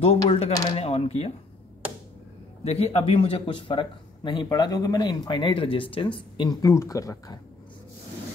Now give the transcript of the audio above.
2 volt का मैंने on किया, देखिए अभी मुझे कुछ फ़र्क नहीं पड़ा क्योंकि मैंने infinite resistance include कर रखा है।